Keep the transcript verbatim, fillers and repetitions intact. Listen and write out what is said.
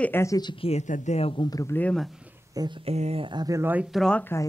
Essa etiqueta der algum problema, é, é, a Veloe troca.